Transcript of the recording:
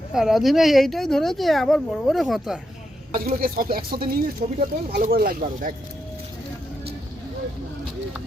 সারাদিনে এইটাই ধরেছে, আবার বড় বড় কথা। মাছগুলোকে সব একসাথে নিয়ে ছবিটা তোল, ভালো করে লাগবে আরো দেখ।